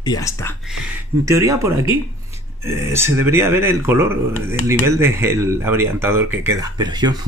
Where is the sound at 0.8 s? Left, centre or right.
Centre.